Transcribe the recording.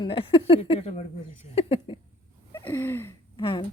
చెట్టు పడిపోతుంది సార్.